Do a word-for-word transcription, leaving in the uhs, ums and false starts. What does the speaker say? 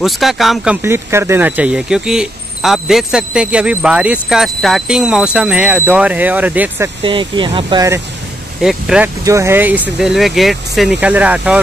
उसका काम कंप्लीट कर देना चाहिए, क्योंकि आप देख सकते हैं कि अभी बारिश का स्टार्टिंग मौसम है, दौर है। और देख सकते हैं कि यहाँ पर एक ट्रक जो है इस रेलवे गेट से निकल रहा था। और।